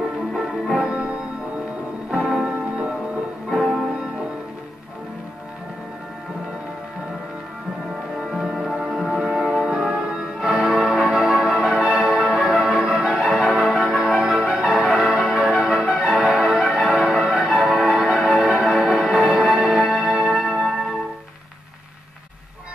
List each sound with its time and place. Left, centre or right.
0.7 s music: centre
3.4 s music: centre
8.2 s music: centre
13.2 s change ringing: centre
18.3 s music: centre